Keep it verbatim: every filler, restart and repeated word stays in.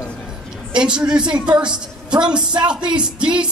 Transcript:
Introducing first from Southeast D